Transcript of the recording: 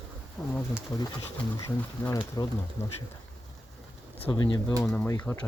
No, mogę policzyć te murzynki, no ale trudno, w nosie tam. Co by nie było na moich oczach.